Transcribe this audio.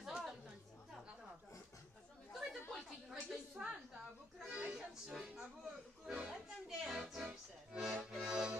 Давайте польки. Санта або крокодил, або Let them dance, she said.